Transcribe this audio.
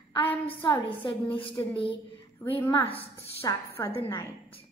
I am sorry, said Mr. Lee. We must shut for the night.